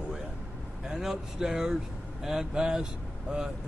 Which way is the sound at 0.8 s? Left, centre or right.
Centre.